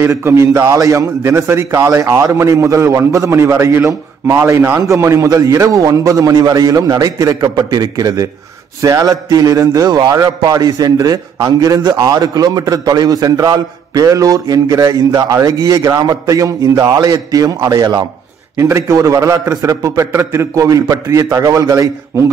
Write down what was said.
இருக்கும் இந்த ஆலயம் தினசரி காலை 6 மணி முதல் 9 மணி வரையிலும் மாலை 4 மணி முதல் இரவு 9 மணி வரையிலும் நடை திறக்கப்பட்டிருக்கிறது. சேலத்திலிருந்து வாழப்பாடி சென்று அங்கிருந்து 6 கிலோமீட்டர் தொலைவு சென்றால் பேலூர் என்கிற இந்த அழகிய கிராமத்தையும் இந்த ஆலயத்தையும் அடையலாம். இன்றைக்கு ஒரு வரலாற்று சிறப்பு பெற்ற திருக்கோவில் பற்றிய தகவல்களை உங்கள்